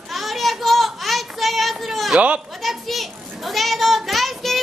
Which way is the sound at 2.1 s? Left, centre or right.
Right.